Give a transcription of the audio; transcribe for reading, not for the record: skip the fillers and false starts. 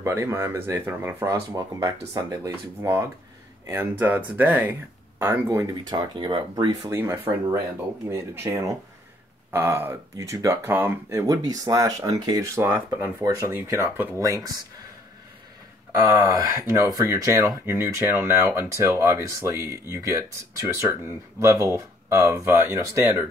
Everybody, my name is Nathan Ramona Frost, and welcome back to Sunday Lazy Vlog. And today, I'm going to be talking about, briefly, my friend Randall. He made a channel, youtube.com. It would be slash Uncaged Sloth, but unfortunately you cannot put links, you know, for your channel, your new channel now, until obviously you get to a certain level of, you know, standard.